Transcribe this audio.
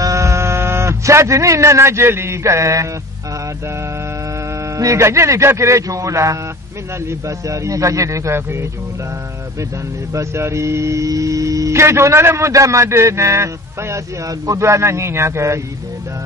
Satini nana jeli kɛ. N'i ka jeli kɛ kereco la. N'i ka jeli kɛ kereco la. Kereco nale mu damaden nɛ. O don a na ɲiɲa kɛ.